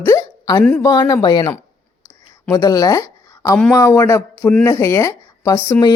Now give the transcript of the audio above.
அன்பான பயணம். முதல்ல அம்மாவோட புன்னகையை பசுமை.